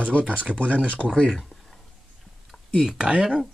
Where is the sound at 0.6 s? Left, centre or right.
Left.